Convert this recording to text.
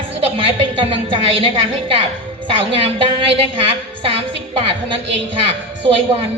ซื้อดอกไม้เป็นกำลังใจนะคะ ให้กับสาวงามได้นะคะ 30 บาทเท่านั้นเองค่ะ สวยหวาน